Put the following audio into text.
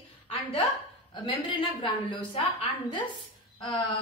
And the membrana granulosa, and this